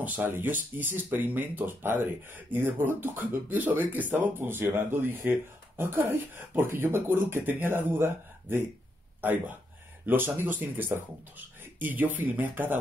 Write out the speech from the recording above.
Sale. Yo hice experimentos, padre, y de pronto cuando empiezo a ver que estaban funcionando, dije, ah, caray, porque yo me acuerdo que tenía la duda de, ahí va, los amigos tienen que estar juntos. Y yo filmé a cada